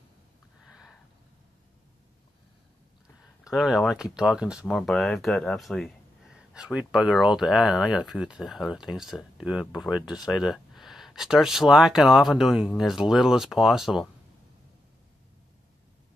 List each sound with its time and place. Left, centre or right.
3.5 s speech: centre